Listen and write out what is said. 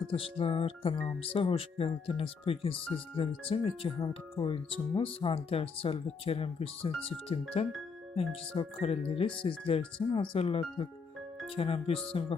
Arkadaşlar, kanalımıza hoş geldiniz. Bugün sizler için iki harika oyuncumuz Hande Erçel ve Kerem Bürsin çiftinden en güzel kareleri sizler için hazırladık. Kerem Bürsin ve